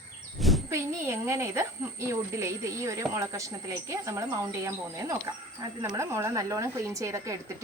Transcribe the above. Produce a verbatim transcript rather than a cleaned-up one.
അപ്പോൾ ഇനി എങ്ങനെ ഇത് ഈ വുഡിലെ ഇത് ഈ ഒരു മുള കഷ്ണത്തിലേക്ക് നമ്മൾ മൗണ്ട് ചെയ്യാൻ പോകുന്നതെന്ന് നോക്കാം. ആദ്യം നമ്മൾ മുള നല്ലോണം ക്ലീൻ ചെയ്തൊക്കെ എടുത്തിട്ട്.